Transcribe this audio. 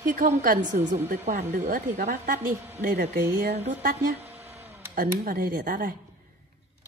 Khi không cần sử dụng tới quạt nữa thì các bác tắt đi. Đây là cái nút tắt nhé. Ấn vào đây để tắt đây.